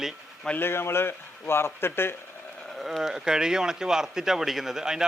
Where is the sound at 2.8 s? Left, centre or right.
Centre.